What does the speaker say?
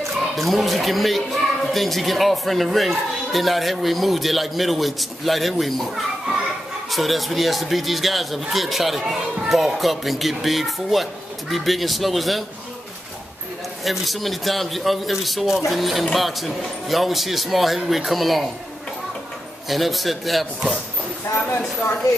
The moves he can make, the things he can offer in the ring, they're not heavyweight moves. They're like middleweights, light heavyweight moves. So that's what he has to beat these guys up. He can't try to bulk up and get big for what? To be big and slow as them? Every so many times, every so often in boxing, you always see a small heavyweight come along and upset the apple cart.